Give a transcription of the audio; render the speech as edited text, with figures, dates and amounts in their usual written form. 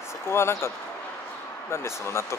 そこはなんか、なんでその納得